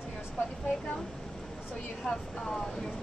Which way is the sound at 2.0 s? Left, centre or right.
Centre.